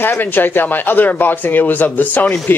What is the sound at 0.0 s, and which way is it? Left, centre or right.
Speech, left.